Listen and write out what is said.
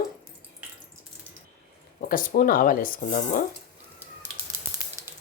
ఒక స్పూన్ ఆవాలు వేసుకుందాము.